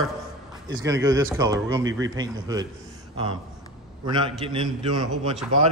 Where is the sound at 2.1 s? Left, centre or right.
Centre.